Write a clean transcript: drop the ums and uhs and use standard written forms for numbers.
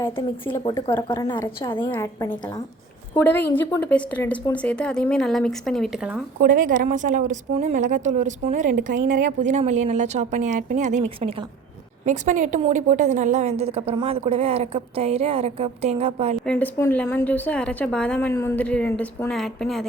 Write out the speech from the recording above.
மிக்சியில் போட்டு கொர கொரன்னு அரைச்சி அதையும் ஆட் பண்ணிக்கலாம். கூடவே இஞ்சி பூண்டு பேஸ்ட் 2 ஸ்பூன் சேர்த்து அதையுமே நல்லா மிக்ஸ் பண்ணி விட்டுக்கலாம். கூடவே கரம் மசாலா 1 ஸ்பூனு, மிளகாத்தூள் 1 ஸ்பூனு, 2 கை நிறையா புதினா மல்லியை நல்லா சாப் பண்ணி ஆட் பண்ணி அதையும் மிக்ஸ் பண்ணிக்கலாம். மிக்ஸ் பண்ணி விட்டு மூடி போட்டு அது நல்லா வெந்ததுக்கப்புறமா அது கூடவே அரை கப் தயிர், அரை கப் தேங்காய் பால், 2 spoon lemon juice, அரைச்ச பாதாம் அண்ட் முந்திரி 2 ஸ்பூன் ஆட் பண்ணி அதை.